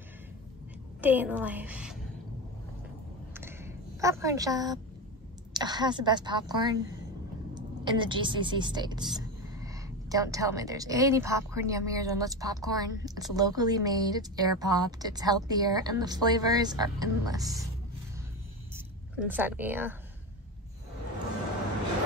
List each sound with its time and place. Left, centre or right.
1.0 s a woman's voice: centre
3.3 s a sound: centre
5.5 s a woman's voice: centre
19.1 s a woman's voice: centre